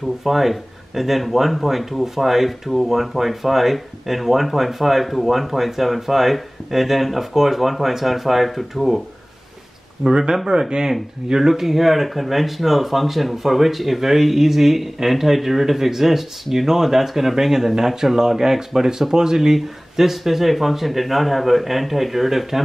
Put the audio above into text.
25, and then 1.25 to 1.5, and 1.5 to 1.75, and then of course 1.75 to 2. Remember again, you're looking here at a conventional function for which a very easy antiderivative exists. You know that's going to bring in the natural log x, but if supposedly this specific function did not have an antiderivative